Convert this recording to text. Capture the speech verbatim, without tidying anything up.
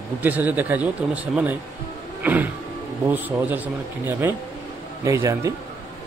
ଗୋଟିଏ ସାଇଜ୍ ଦେଖାଯିବ, ତେଣୁ ସେମାନେ ବହୁତ ସହଜରେ ସେମାନେ କିଣିବା ପାଇଁ ନେଇଯାଆନ୍ତି।